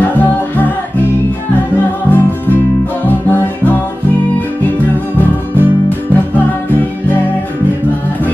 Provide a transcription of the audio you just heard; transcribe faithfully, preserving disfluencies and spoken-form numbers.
Aloha ia no o mai o hi'inu ka pali lelewa.